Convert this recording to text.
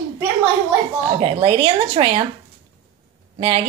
Bit my lip off. Okay, Lady and the Tramp, Maggie.